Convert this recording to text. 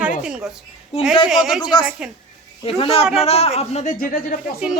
3.5 গজ। কোনটায় কতটুকু দেখেন। এখানে আপনারা আপনাদের যেটা যেটা পছন্দ।